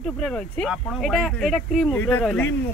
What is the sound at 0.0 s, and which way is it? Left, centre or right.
Speech, centre.